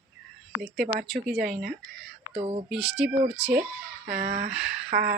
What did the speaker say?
দেখতে পাচ্ছ কি জানি না, তো বৃষ্টি পড়ছে।